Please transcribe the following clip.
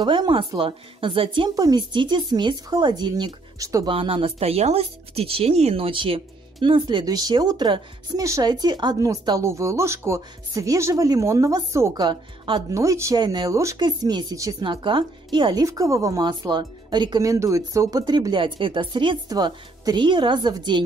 Масло. Затем поместите смесь в холодильник, чтобы она настоялась в течение ночи. На следующее утро смешайте 1 столовую ложку свежего лимонного сока, 1 чайной ложкой смеси чеснока и оливкового масла. Рекомендуется употреблять это средство 3 раза в день.